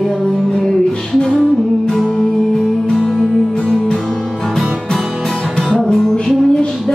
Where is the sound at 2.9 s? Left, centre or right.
Left.